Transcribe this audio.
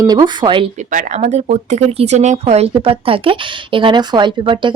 নেব foil paper. আমাদের প্রত্যেকের কিচেনে ফয়েল পেপার থাকে। এখানে ফয়েল পেপারটাকে